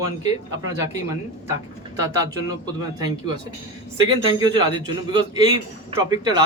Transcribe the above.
ভগবানকে আপনারা যাকেই মানেন তার জন্য প্রথমে thank you আছে। Second thank you হচ্ছে রাজের জন্য, because এই টপিকটা।